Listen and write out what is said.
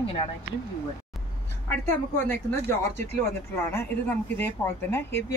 ഇങ്ങനെയാണ് അതിന്റെ വ്യൂ. അടുത്ത നമുക്ക് വന്നേക്കുന്നത് ജോർജറ്റിൽ വന്നിട്ടുള്ളതാണ്. ഇത് നമുക്ക് ഇതേപോലെ തന്നെ ഹെവി.